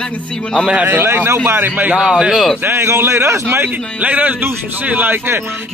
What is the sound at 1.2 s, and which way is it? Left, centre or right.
Speech, right.